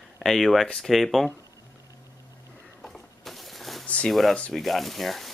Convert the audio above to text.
AUX cable. Let's see what else we got in here.